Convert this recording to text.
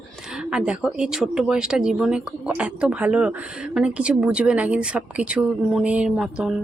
আর দেখো এই ছোট্ট বয়সটা জীবনে এত ভালো, মানে কিছু বুঝবে না কিন্তু সব কিছু মনের মতন।